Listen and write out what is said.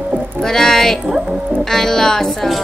But I lost.